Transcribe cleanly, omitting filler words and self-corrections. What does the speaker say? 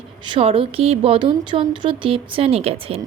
সড়কে বদনচন্দ্র দেবযানে গেছেন।